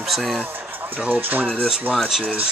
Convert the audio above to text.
I'm saying? But the whole point of this watch is